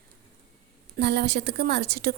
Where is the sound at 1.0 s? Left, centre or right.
Right.